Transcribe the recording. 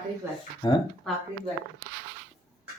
ભાખરી જ બાકી. હા. ભાખરી જ બાકી.